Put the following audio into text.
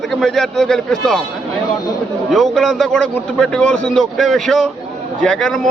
మెజార్టీతో గెలిపిస్తాం. యువకులంతా కూడా గుర్తుపెట్టుకోవాల్సింది ఒకటే విషయం, జగన్మోహన్.